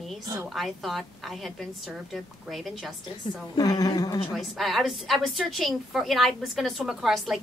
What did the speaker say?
So I thought I had been served a grave injustice, so I had no choice. I was searching for, you know, I was going to swim across Lake